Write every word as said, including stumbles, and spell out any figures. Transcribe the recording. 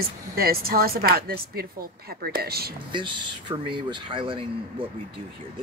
This, tell us about this beautiful pepper dish. This, for me, was highlighting what we do here.